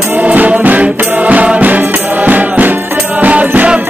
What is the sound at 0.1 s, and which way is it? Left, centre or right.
Music, right.